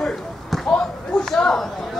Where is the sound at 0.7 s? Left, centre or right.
Centre.